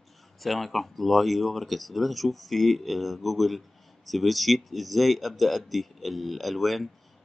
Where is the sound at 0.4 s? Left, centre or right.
Centre.